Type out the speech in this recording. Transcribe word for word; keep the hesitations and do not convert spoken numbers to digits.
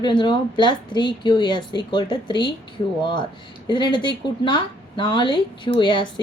எப்படி வந்துடும்? Plus three Q S equal to three Q R. இது ரெண்டுத்தையும் கூட்டினா நாலு கியூஎஸ்.